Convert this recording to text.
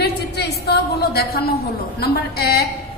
চিত্রে স্তরগুলো দেখানো হলো। নাম্বার 1।